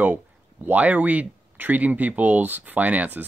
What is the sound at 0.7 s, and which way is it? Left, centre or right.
Speech, right.